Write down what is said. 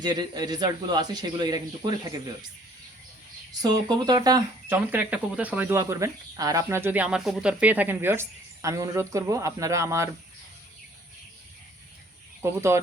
যে রেজাল্টগুলো আছে সেগুলো এরা কিন্তু করে থাকে ভিউয়ার্স। সো কবুতরটা চমৎকার একটা কবুতর, সবাই দোয়া করবেন। আর আপনারা যদি আমার কবুতর পেয়ে থাকেন ভিউয়ার্স, আমি অনুরোধ করব আপনারা আমার কবুতর।